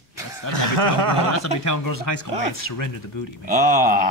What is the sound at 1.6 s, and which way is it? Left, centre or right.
Speech, left.